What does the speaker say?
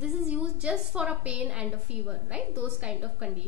This is used just for a pain and a fever, right? Those kind of conditions.